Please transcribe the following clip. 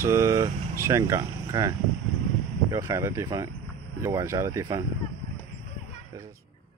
是岘港，看有海的地方，有晚霞的地方。这是。